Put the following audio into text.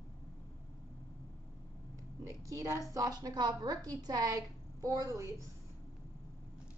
Nikita Soshnikov rookie tag for the Leafs.